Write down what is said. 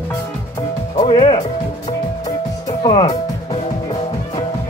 Oh yeah. Stefan.